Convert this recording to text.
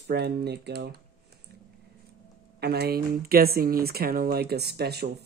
Friend Nico. And I'm guessing he's kind of like a special